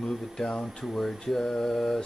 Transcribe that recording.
Move it down to where just